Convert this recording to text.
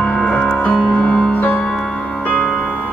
(no speech)